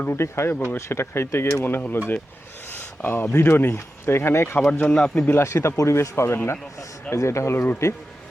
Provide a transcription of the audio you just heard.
রুটি খাই এবং সেটা খাইতে গিয়ে মনে হলো যে ভিডিও নেই। তো এখানে খাবার জন্য আপনি বিলাসিতা পরিবেশ পাবেন না। এই যে এটা হলো রুটি।